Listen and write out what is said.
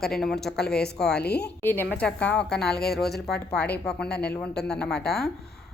ఒక 2-3 చుక్కలు వేసుకోవాలి. ఈ నిమ్మ చెక్క ఒక 4-5 రోజుల పాటు పాడైపోకుండా నిల్వ ఉంటుందన్నమాట.